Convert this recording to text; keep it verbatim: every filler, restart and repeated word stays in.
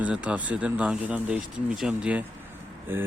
Tavsiye ederim. Daha önceden değiştirmeyeceğim diye.